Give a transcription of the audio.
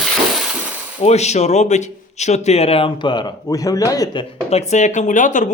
Ось що робить 4 ампера. Уявляєте? Так цей акумулятор.